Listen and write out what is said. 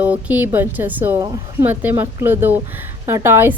Key ಬಂಚಸ್ಸು ಮತ್ತು ಮಕ್ಕಳದು toys.